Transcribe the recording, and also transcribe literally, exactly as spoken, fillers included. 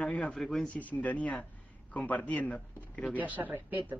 Misma frecuencia y sintonía compartiendo. Creo que, que haya respeto.